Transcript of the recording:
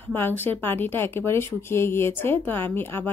মাংসের পানিটা একেবারে শুকিয়ে গিয়েছে। তো আমি আবার